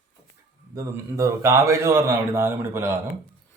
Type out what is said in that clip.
ഇത് എന്താ കാബേജ് തോരനാണ് ഇവിടെ 4 മണി പലഹാരം.